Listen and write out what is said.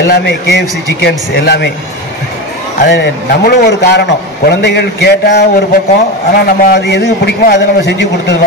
எல்லாமே KFC chickens எல்லாமே. அது நம்மளும் ஒரு காரணம். குழந்தைகள் கேட்டால் ஒரு பக்கம், ஆனால் நம்ம அது எதுக்கு பிடிக்குமோ அதை நம்ம செஞ்சு கொடுத்துருந்தோம்.